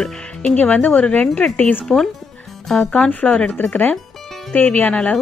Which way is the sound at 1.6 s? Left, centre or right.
Left.